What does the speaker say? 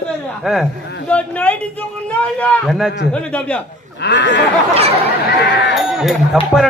ஆ, இந்த நைட்டு தூங்கினா என்னாச்சு? என்ன அப்படியா? ஏய், நீ தப்பா.